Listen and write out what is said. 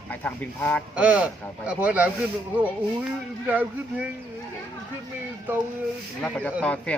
ไปทางพิณพาทย์ เออ ครับไป พอแหลมขึ้นเขาบอกอุ้ยพี่แหลมขึ้นเพลงขึ้นไม่ตรง แล้วก็จะต่อเสียง